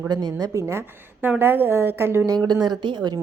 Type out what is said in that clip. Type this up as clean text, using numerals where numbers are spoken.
കൂടെ നിന്ന് പിന്നെ നമ്മുടെ കല്ലൂനെയും കൂടി നിർത്തി.